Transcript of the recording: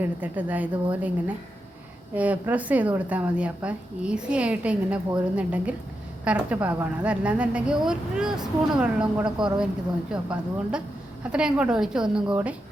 എടുത്തിട്ട് ഇതാ ഇതുപോലെ ഇങ്ങനെ പ്രസ് ചെയ്ത് കൊടുത്താൽ മതി. അപ്പം ഈസി ആയിട്ട് ഇങ്ങനെ പോരുന്നുണ്ടെങ്കിൽ കറക്റ്റ് പാകമാണ്. അതല്ലാന്നുണ്ടെങ്കിൽ ഒരു സ്പൂണ് വെള്ളം കൂടെ കുറവ് എനിക്ക് തോന്നിച്ചു. അപ്പോൾ അതുകൊണ്ട് അത്രയും കൂടെ ഒഴിച്ച് ഒന്നും കൂടി.